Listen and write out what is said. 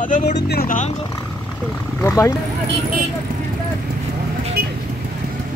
අද බොඩුත් තියෙනවා දාන්කෝ. බහින.